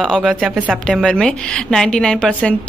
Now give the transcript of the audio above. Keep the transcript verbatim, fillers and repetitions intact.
अगस्त या फिर सितंबर में। निन्यानवे परसेंट।